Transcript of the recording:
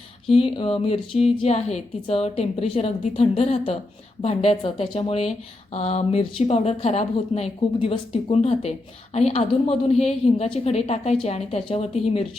ही मिरची जी आहे तिचं टेम्परेचर अगदी थंड राहतं भांड्याचं, त्याच्यामुळे मिरची पावडर खराब होत नाही, खूप दिवस टिकून राहते. आणि अधूनमधून हे हिंगाचे खडे टाकायचे आणि त्याच्यावरती ही मिरची.